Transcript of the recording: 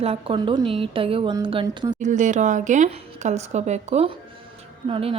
ಹಾಕ್ಕೊಂಡು ನೀಟಾಗಿ ಒಂದು ಗಂಟು ಇಲ್ಲದೆ ಇರೋ ಹಾಗೆ ಕಲಿಸ್ಕೋಬೇಕು ನೋಡಿ.